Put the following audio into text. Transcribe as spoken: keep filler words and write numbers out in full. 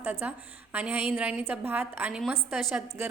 भाताचा आणि हा इंद्रायणीचा भात आणि मस्त अशा गरम.